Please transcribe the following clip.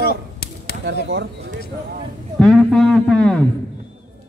34? 34 foul.